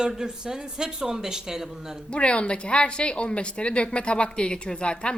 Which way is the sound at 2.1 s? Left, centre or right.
Left.